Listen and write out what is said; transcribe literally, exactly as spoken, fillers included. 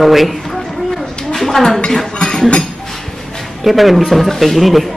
Away. Itu makanan sehat. Kayak pengen bisa masak kayak gini deh.